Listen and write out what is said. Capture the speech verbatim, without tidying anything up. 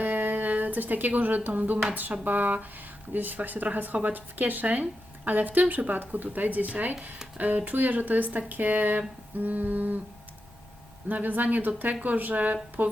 Coś takiego, że tą dumę trzeba gdzieś właśnie trochę schować w kieszeń, ale w tym przypadku tutaj dzisiaj czuję, że to jest takie mm, nawiązanie do tego, że